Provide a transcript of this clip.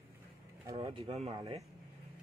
အဲ့တော့ဒီဘက်မှာလည်း